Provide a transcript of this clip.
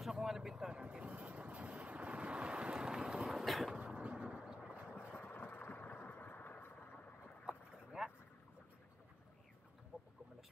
Saan ko nga na bintana? Nga. Ako, pag kumalas.